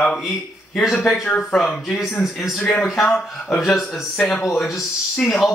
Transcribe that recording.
How we eat. Here's a picture from Jason's Instagram account of just a sample and just seeing all